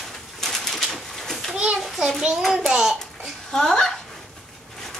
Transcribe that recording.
Santa Bean. Huh?